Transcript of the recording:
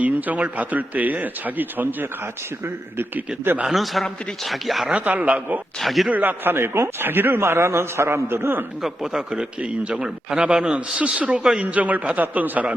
인정을 받을 때에 자기 존재 가치를 느끼게. 근데 많은 사람들이 자기 알아달라고 자기를 나타내고 자기를 말하는 사람들은 생각보다 그렇게 인정을, 바나바는 스스로가 인정을 받았던 사람.